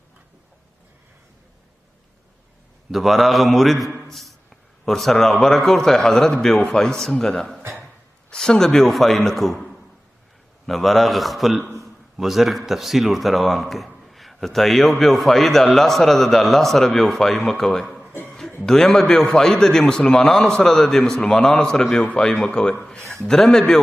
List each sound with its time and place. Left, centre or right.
2.9 s speech: centre
4.0 s a sound: centre
4.8 s a man's voice: centre
10.7 s a man's voice: centre
17.8 s music: centre
18.6 s a man's voice: centre